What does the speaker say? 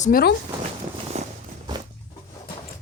Розміру.